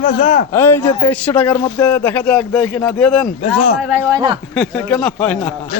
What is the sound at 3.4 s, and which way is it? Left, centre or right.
Speech, left.